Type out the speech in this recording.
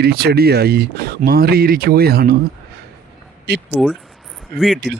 തിരിച്ചടിയായി മാറിയിരിക്കുകയാണ് ഇപ്പോൾ വീട്ടിൽ.